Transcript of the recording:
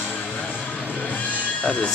That is